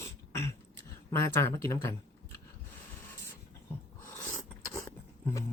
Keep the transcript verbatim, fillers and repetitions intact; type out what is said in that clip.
มาจ้ามากินน้ำกัน